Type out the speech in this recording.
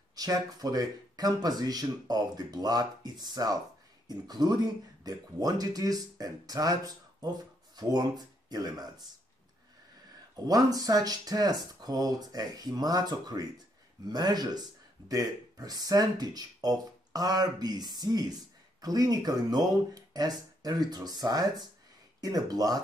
Check for the composition of the blood itself, including the quantities and types of formed elements. One such test, called a hematocrit, measures the percentage of RBCs, clinically known as erythrocytes, in a blood.